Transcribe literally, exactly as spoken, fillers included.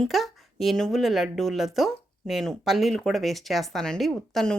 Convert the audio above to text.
ఇంకా ఈ నువ్వుల లడ్డూలతో నేను పల్లీలు కూడా వేస్ట్ చేస్తానండి. ఉత్త.